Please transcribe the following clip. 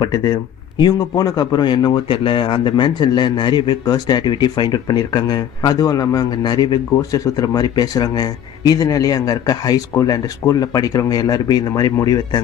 பட்டது. இவங்க போனதுக்கப்புறம் என்னவோ தெரியல, அந்த மேன்ஷனில் நிறையவே cursed activity find out பண்ணியிருக்காங்க. அதுவும் இல்லாமல் அங்கே நிறையவே கோஸ்ட்டை சுற்றுற மாதிரி பேசுகிறாங்க. இதனாலேயே அங்கே இருக்க high school and ஸ்கூலில் படிக்கிறவங்க எல்லாருமே இந்த மாதிரி முடிவெடுத்தாங்க.